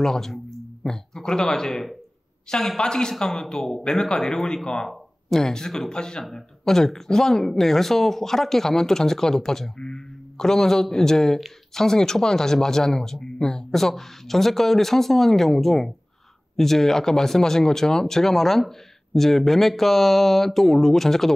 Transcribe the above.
올라가죠. 네. 그러다가 이제 시장이 빠지기 시작하면 또 매매가 내려오니까 전세가 높아지지 않나요? 또? 맞아요. 후반, 네. 그래서 하락기 가면 또 전세가가 높아져요. 그러면서 이제 상승의 초반을 다시 맞이하는 거죠. 네. 그래서 전세가율이 상승하는 경우도 이제 아까 말씀하신 것처럼 제가 말한 이제 매매가도 오르고 전세가도